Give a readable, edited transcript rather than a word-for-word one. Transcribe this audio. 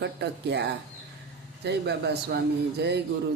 ખટક્યા. જય બાબા સ્વામી, જય ગુરુ.